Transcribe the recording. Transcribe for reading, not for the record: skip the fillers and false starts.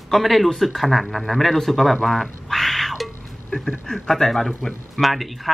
ก็ไม่ได้รู้สึกขนาดนั้นนะไม่ได้รู้สึกว่าแบบว่าว้าว เข้าใจป่ะทุกคนมาเดี๋ยวอีกข้าง